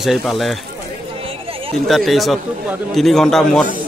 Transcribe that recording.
বিচাৰি পালে 3:23ত, 3 ঘণ্টাৰ মূৰত।